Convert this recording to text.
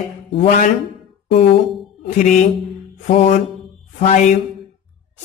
1 2 3 4 5।